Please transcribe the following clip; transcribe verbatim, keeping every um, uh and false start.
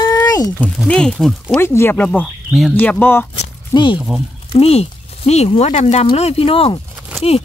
ย พุ่นพุ่น นี่ พุ่น อุ้ยเหยียบแล้วบ่ แม่น เหยียบบ่นี่ ครับผม นี่ นี่หัวดำๆเลยพี่น้อง นี่